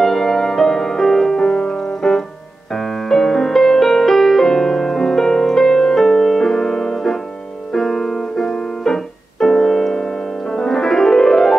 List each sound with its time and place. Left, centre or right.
0.0 s music: centre
7.7 s piano: centre